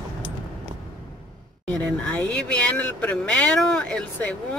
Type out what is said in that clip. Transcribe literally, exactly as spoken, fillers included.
Miren, ahí viene el primero, el segundo.